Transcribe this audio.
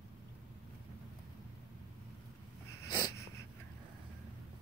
(no speech)